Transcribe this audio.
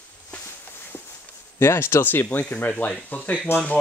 Yeah, I still see a blinking red light. We'll take one more.